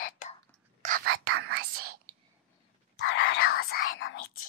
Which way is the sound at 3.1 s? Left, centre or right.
Left.